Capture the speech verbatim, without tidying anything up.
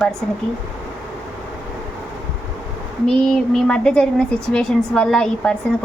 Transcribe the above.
పర్సన్కి. మీ మీ మధ్య జరిగిన సిచ్యువేషన్స్ వల్ల ఈ పర్సన్.